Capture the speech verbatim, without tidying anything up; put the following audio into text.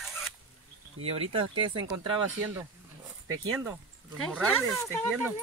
¿Y ahorita qué se encontraba haciendo? Tejiendo, los morrales, tejiendo.